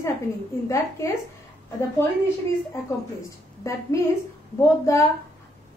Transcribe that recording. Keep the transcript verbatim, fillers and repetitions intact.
Happening. In that case, the pollination is accomplished. That means both the